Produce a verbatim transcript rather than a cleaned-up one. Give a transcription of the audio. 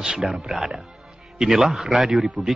Saudara berada. Inilah Radio Republik.